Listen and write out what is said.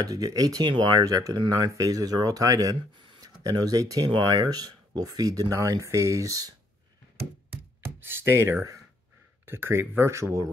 To get 18 wires after the 9 phases are all tied in. Then those 18 wires will feed the 9-phase stator to create virtual